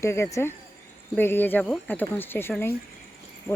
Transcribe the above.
গেছে, বেরিয়ে যাব। এতক্ষণ স্টেশনেই।